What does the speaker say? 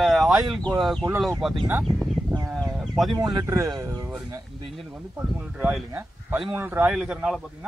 Oil கொள்ளளவு பார்த்தீங்கன்னா 13 litre வருங்க. இந்த இன்ஜினுக்கு வந்து 13 லிட்டர் ஆயிலுங்க. 13 லிட்டர் ஆயில் இருக்கிறனால பார்த்தீங்கன்னா.